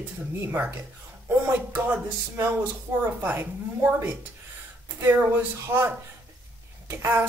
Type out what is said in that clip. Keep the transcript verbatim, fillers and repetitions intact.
To the meat market. Oh my god, the smell was horrifying, morbid. There was hot ass.